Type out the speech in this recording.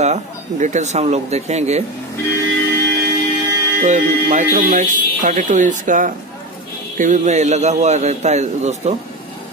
का डिटेल्स हम लोग देखेंगे। तो माइक्रोमैक्स 32 इंच का टीवी में लगा हुआ रहता है दोस्तों।